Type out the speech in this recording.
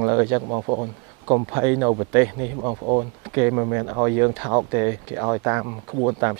លើអញ្ចឹងបងប្អូនកុំភ័យនៅប្រទេសនេះបងប្អូនគេមិនមែនឲ្យយើងថោកទេគេឲ្យតាមក្បួនតាម។